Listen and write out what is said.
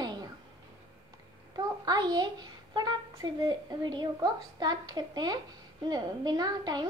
तो आइए फटाक से वीडियो को स्टार्ट करते हैं बिना टाइम।